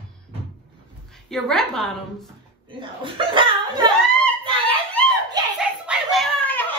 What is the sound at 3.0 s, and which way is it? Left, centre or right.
Speech, centre.